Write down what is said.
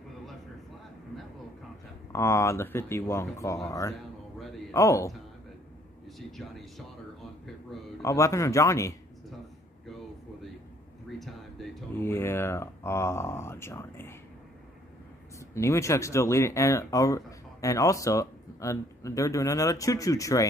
With a left rear flat from that little contact. Ah, the 51 car. Oh. You see Johnny Sauter on pit road. Oh, what happened to Johnny? Tough go for the three-time Daytona winner. Yeah. Oh, Johnny. Nemechek's still leading, and also they're doing another choo-choo train.